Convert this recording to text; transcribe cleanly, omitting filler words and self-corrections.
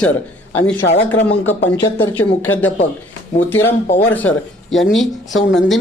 Sir आणि शाळा क्रमांक 75चे मुख्याध्यापक मोतीराम पवार सर यांनी सौ नंदिनी.